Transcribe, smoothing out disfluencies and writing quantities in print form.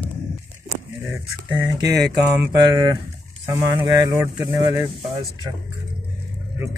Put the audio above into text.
ये देख सकते हैं कि काम पर सामान वगैरह लोड करने वाले पास ट्रक रुके।